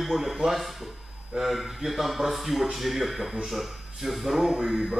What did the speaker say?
Более классику, где там броски очень редко, потому что все здоровые.